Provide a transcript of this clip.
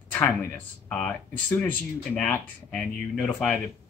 Timeliness. As soon as you enact and you notify the